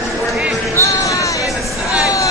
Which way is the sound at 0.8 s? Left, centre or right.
Left.